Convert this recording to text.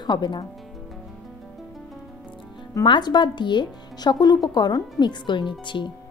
হবে না। মাছ বাদ দিয়ে সকল উপকরণ মিক্স করে নিচ্ছি।